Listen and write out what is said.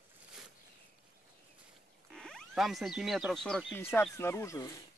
Там сантиметров 40-50 снаружи.